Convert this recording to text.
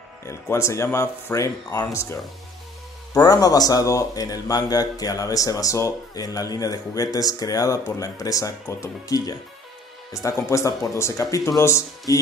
el cual se llama Frame Arms Girl. Programa basado en el manga que a la vez se basó en la línea de juguetes creada por la empresa Kotobukiya. Está compuesta por 12 capítulos y